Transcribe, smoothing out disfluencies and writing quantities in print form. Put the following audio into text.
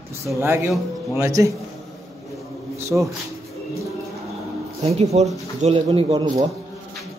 त्यस्तो लाग्यो मलाई चाहिँ। So thank you for जसले पनि गर्नुभयो।